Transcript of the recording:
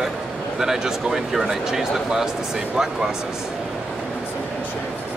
Then I just go in here and I change the class to say black glasses.